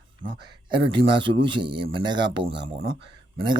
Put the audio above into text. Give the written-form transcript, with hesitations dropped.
နော်အဲ့တော့ဒီမှာဆိုလို့ရှိရင်မနေ့ကပုံစံပေါ့နော်မနေ့။